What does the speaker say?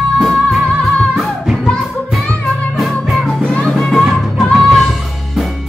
Разум медленный был, превратился я в пар.